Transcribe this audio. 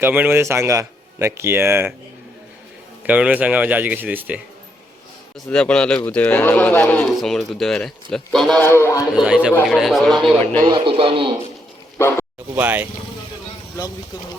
कमेंटमध्ये सांगा नक्की. हा, कमेंटमध्ये सांगा माझी आजी कशी दिसते. सध्या आपण आलो बुद्धविहारामध्ये, म्हणजे समोर बुद्धविहार आहे आपलं. तर जायचं आपण तिकडे. समोर आपली मंडळी. बाय.